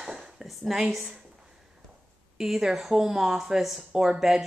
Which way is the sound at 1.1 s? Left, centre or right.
Centre.